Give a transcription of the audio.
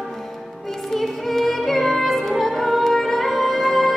We see figures in a garden.